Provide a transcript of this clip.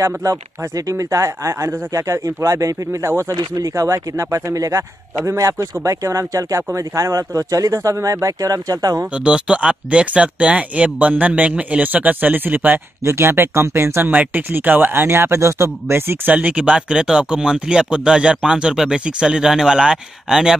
मतलब फैसिलिटी मिलता है एंड दोस्तों क्या क्या एम्प्लॉय बेनिफिट मिलता है वो सब इसमें लिखा हुआ है, कितना पैसा मिलेगा। तो अभी मैं आपको इसको बैक कैमरा में चल के आपको मैं दिखाने वाला हूँ। तो चलिए दोस्तों अभी मैं बैक कैमरा में चलता हूँ। तो दोस्तों आप देख सकते हैं ये बंधन बैंक में एलएसओ का सैलरी स्लिप है, जो कि यहाँ पे कंपेंशन मैट्रिक्स लिखा हुआ है। एंड यहाँ पे दोस्तों बेसिक सैलरी की बात करें तो आपको मंथली आपको 10,500 रुपये बेसिक सैलरी रहने वाला है। एंड यहाँ